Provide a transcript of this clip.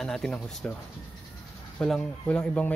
Natin ng husto. Walang ibang may